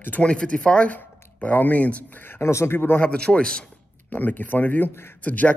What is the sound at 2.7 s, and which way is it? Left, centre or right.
Speech, left.